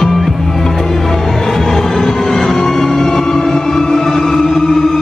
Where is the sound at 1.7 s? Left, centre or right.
Centre.